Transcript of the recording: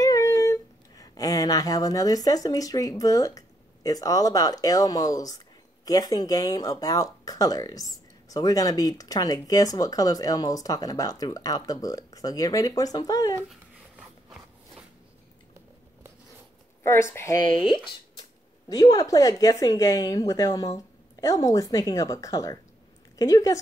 Karen, and I have another Sesame Street book. It's all about Elmo's guessing game about colors. So we're going to be trying to guess what colors Elmo's talking about throughout the book. So get ready for some fun. First page. Do you want to play a guessing game with Elmo? Elmo is thinking of a color. Can you guess